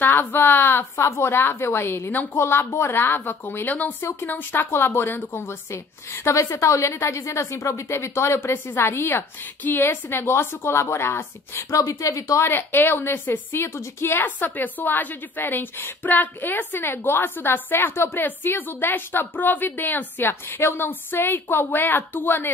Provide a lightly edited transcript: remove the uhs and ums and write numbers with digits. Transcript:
estava favorável a ele, não colaborava com ele. Eu não sei o que não está colaborando com você. Talvez você está olhando e está dizendo assim: para obter vitória eu precisaria que esse negócio colaborasse. Para obter vitória eu necessito de que essa pessoa aja diferente. Para esse negócio dar certo eu preciso desta providência. Eu não sei qual é a tua